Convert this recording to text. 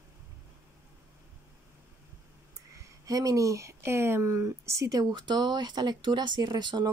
Géminis, si te gustó esta lectura, si resonó